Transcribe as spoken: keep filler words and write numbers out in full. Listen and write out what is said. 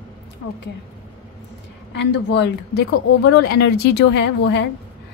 Okay, and the world. देखो overall energy जो है वो है।